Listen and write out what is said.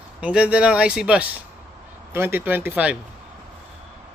Ang ganda ng IC Bus 2025.